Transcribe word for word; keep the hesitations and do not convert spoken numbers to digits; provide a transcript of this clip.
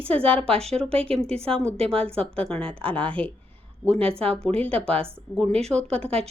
वीस हजार पाचशे रुपये किमतीचा मुद्देमाल जप्त करण्यात आला आहे. गुन्ह्याचा पुढील तपास गुन्हे शोध पथकाचे.